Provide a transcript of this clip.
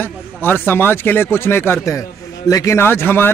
और समाज के लिए कुछ नहीं करते हैं। लेकिन आज हमारे।